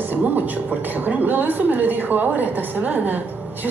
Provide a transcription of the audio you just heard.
Hace mucho, porque ahora no. No, eso me lo dijo ahora, esta semana. Yo